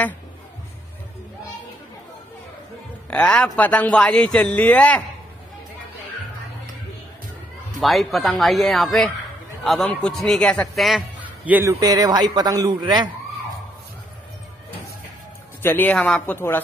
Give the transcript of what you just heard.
पतंगबाजी चल रही है भाई, पतंग आई है यहाँ पे। अब हम कुछ नहीं कह सकते हैं, ये लुटेरे भाई पतंग लूट रहे हैं। चलिए हम आपको थोड़ा।